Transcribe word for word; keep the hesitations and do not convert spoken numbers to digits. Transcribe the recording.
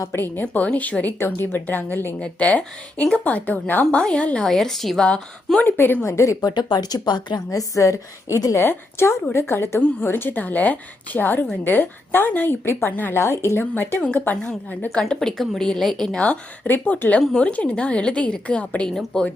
அப்படின்னு புவனேஸ்வரி தோண்டி விடுறாங்க லிங்கத்தை. இங்க பார்த்தோம்னா மாயா, லாயர் சிவா மூணு பேரும் வந்து ரிப்போர்ட்டை படிச்சு பார்க்குறாங்க. சார், இதுல சாரோட கழுத்தும் முறிஞ்சதால சாரு வந்து தானா இப்படி பண்ணாளா இல்ல மற்றவங்க பண்ணாங்களான்னு கண்டுபிடிக்க முடியல. ஏன்னா ரிப்போர்ட்ல முறிஞ்சுன்னு தான் எழுதி இருக்கு அப்படின்னு போது.